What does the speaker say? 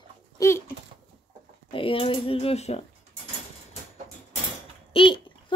Eat. Are you gonna make this restaurant? Eat.